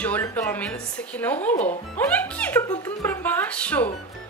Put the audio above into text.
De olho, pelo menos, isso aqui não rolou. Olha aqui, tá apontando pra baixo.